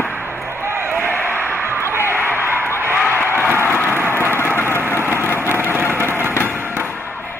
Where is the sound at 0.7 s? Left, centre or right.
Right.